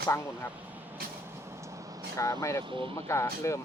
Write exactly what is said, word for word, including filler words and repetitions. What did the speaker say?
ฟังพุ่นครับ กาไม้ตะโกมันก็เริ่ม